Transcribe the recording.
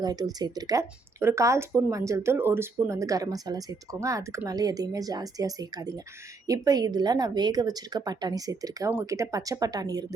தூள் சேர்த்துருக்கேன். ஒரு 1/4 ஸ்பூன் மஞ்சள் தூள், 1 ஸ்பூன் வந்து கரம் மசாலா சேர்த்துக்கோங்க. அதுக்கு மேலே எதையுமே ஜாஸ்தியாக சேர்க்காதீங்க. இப்போ இதில் நான் வேக வச்சுருக்க பட்டாணி சேர்த்துருக்கேன். உங்ககிட்ட பச்சை பட்டாணி இருந்து.